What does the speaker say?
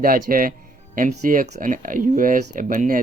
છે. એમસીએક્સ અને યુએસ એ બંને.